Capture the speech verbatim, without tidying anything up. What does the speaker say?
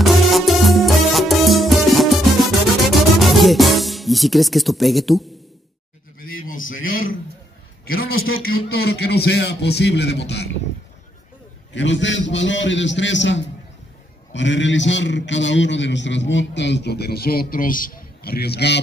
Oye, ¿y si crees que esto pegue tú? Te pedimos, Señor, que no nos toque un toro que no sea posible de montar. Que nos des valor y destreza para realizar cada una de nuestras montas donde nosotros arriesgamos.